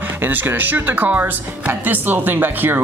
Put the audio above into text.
And it's gonna shoot the cars at this little thing back here.